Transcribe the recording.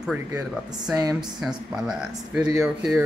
Pretty good, about the same since my last video here.